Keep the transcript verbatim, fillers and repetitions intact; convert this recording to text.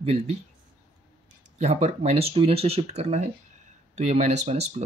Will be, यहाँ पर minus two unit से शिफ्ट करना है तो ये minus minus plus.